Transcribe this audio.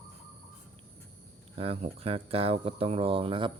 56 59 ก็ต้องลองนะครับ